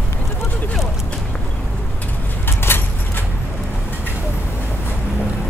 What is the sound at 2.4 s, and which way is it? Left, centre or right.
Vehicle, left.